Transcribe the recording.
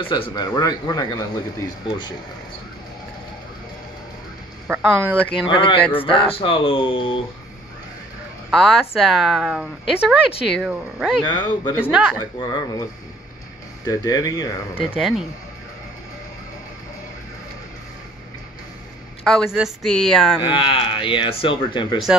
This doesn't matter. We're not gonna look at these bullshit cards. We're only looking for the good stuff. Reverse holo. Awesome. It's a Raichu, right? No, but it looks like one. I don't know what. Dedenne? I don't know. Dedenne. Oh, is this the Ah, yeah, Silver Tempest.